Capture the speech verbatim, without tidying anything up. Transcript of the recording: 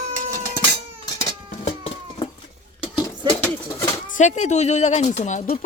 সেকনি তুই ওই জায়গায় নিছো মা দুধ।